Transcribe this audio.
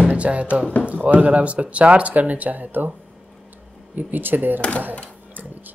करना चाहे तो, और अगर आप इसको चार्ज करने चाहे तो ये पीछे दे रखा है। देखिए।